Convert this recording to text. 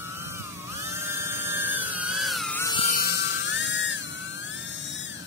(no speech)